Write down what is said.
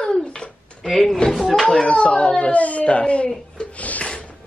Aiden used to play with all this stuff.